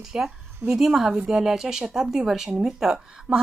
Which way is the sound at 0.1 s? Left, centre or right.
Centre.